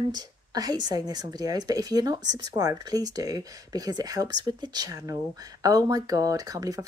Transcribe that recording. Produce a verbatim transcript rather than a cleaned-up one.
I hate saying this on videos, but if you're not subscribed, please do, because it helps with the channel. Oh my God, can't believe I've